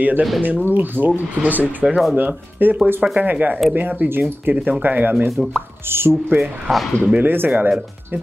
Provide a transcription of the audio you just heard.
dependendo do jogo que você estiver jogando. E depois para carregar é bem rapidinho, porque ele tem um carregamento super rápido, beleza, galera?